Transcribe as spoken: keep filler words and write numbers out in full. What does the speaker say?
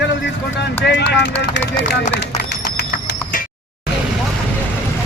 సెలవు తీసుకుంటాను. జై కాంగ్రెస్, జై జై కాంగ్రెస్.